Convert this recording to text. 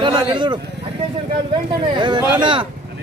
Updation card వెంటనే.